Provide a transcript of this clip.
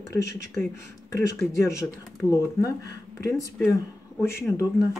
Крышечкой. Крышкой держит плотно. В принципе, очень удобно.